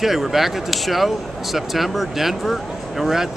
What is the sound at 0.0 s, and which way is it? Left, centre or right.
Speech, centre.